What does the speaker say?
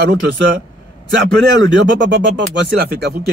À notre soeur. Ça apprenait le dehors, voici la Fécafoot qui